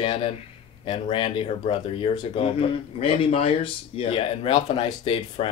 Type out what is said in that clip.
Shannon and Randy, her brother, years ago. Mm-hmm. Randy Myers, yeah. Yeah, and Ralph and I stayed friends.